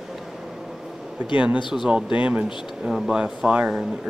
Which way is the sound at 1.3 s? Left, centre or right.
Right.